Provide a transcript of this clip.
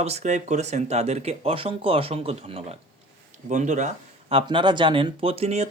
Subscribe করেছেন তাদেরকে অসংখ্য অসংখ্য ধন্যবাদ। বন্ধুরা, আপনারা জানেন প্রতিনিয়ত।